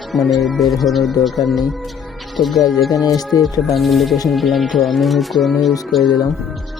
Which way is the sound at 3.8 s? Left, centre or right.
Centre.